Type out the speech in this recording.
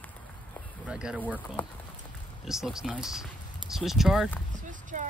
What I gotta work on. This looks nice. Swiss chard? Swiss chard.